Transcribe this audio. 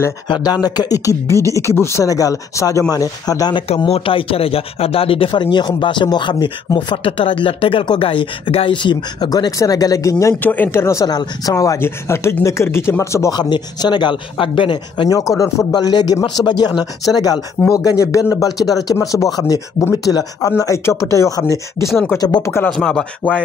Daanaka équipe bii di équipe bu Sénégal, Sadio Mané daanaka moo taay cere ja, daal di defar ñeexum baase moo xam ni mu fatt taraj la tegal ko gaa yi siim gonek sénégalais gi ñancoo international. Sama waa ji tëj na kër gi ci match boo xam ni Sénégal ak Bénin ñoo ko doon football. Léegi match ba jeex na, Sénégal moo gagné 1-0 ci match boo xam ni bu mitti la. Am na ay coppite yoo xam ni gis nañ ko ca bopp classement ba waaye.